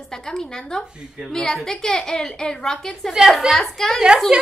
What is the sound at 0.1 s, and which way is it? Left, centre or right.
Speech, centre.